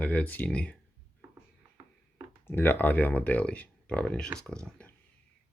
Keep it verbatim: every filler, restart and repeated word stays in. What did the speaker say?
Авіаційний. Для авіамоделей, правильніше сказати.